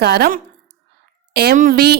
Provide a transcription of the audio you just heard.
నమస్కారం. ఎంవి.